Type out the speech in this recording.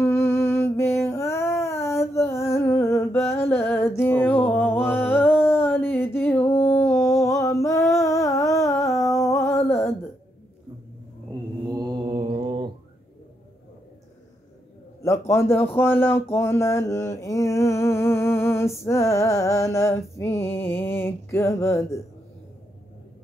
بهذا البلد ووالد وما ولد. الله. لقد خلقنا الإنسان في كبد.